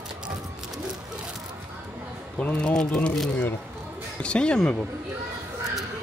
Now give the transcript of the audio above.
Bunun ne olduğunu bilmiyorum. 80 yen mi bu?